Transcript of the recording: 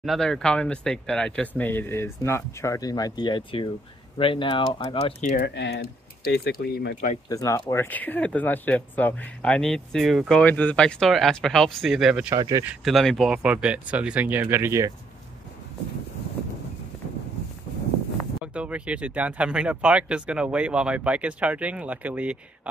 Another common mistake that I just made is not charging my Di2. Right now, I'm out here and basically my bike does not work. It does not shift. So I need to go into the bike store, ask for help, see if they have a charger to let me borrow for a bit so at least I can get better gear. Walked over here to downtown Marina Park, just gonna wait while my bike is charging. Luckily,